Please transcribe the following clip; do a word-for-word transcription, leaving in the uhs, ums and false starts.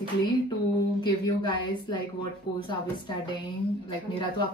To give you guys like what course are we studying, like मेरा तो।